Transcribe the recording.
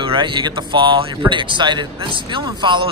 Right? You get the fall, you're pretty excited. Then Speelman follows.